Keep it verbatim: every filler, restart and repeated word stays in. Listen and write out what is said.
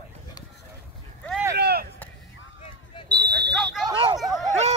Get up! Go, go, go!